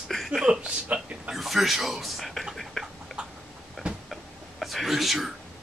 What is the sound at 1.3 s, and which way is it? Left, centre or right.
Speech, centre.